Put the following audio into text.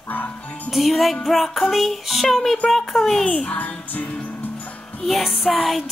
Do you like broccoli? Show me broccoli. Yes, I do. Yes, I